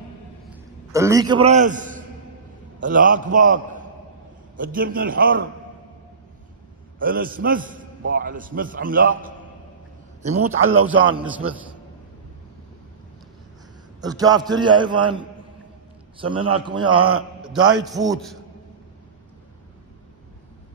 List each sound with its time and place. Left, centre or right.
0.5 s a sound: centre
2.8 s a man's voice: right
7.0 s a man's voice: right
10.4 s speech: right
11.1 s a man's voice: centre
14.0 s a man's voice: centre
17.4 s a man's voice: centre